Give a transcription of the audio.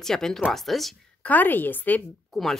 Pentru astăzi, care este, cum al